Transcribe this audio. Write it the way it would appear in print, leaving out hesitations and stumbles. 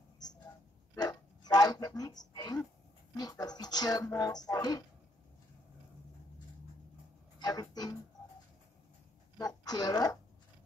Wet dry techniques, okay, make the feature more solid. Everything look clearer.